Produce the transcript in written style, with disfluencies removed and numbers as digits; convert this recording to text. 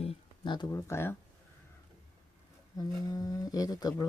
놔둬볼까요? 얘도 더블.